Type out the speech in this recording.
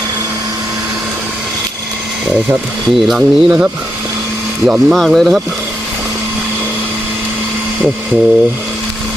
ไปครับนี่หลังนี้นะครับ หย่อนมากเลยนะครับ โอ้โห